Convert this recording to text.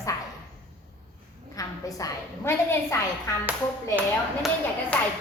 ใส่ คำไปใส่ เมื่อนักเรียนใส่คำครบแล้วนักเรียนอยากจะใส่